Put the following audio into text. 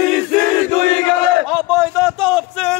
অবৈধ তফসিল।